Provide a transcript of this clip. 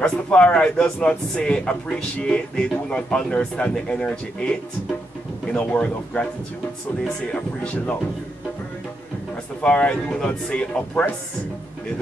Rastafari does not say appreciate. They do not understand the energy 8 in a word of gratitude, so they say appreciate love. Rastafari do not say oppress. They